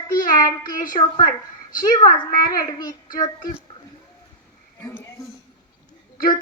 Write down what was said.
And Keshopant. She was married with Jyoti.